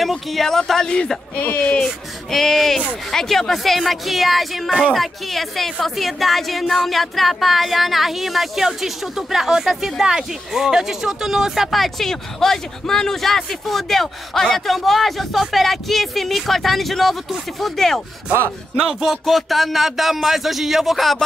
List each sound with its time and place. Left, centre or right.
0.0 s speech: centre
1.4 s speech: left
2.3 s speech: centre
19.2 s speech: centre